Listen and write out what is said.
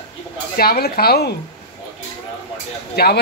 चावल खाओ, चावल।